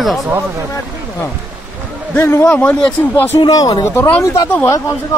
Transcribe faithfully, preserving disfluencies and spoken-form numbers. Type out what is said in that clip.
देख्नुभयो, मैले एकछिन बसौँ न भनेको त रमिता त भयो कमसेकम।